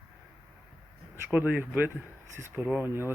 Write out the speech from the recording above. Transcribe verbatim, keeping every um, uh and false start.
Шкода їх бити, всі спаровані, але.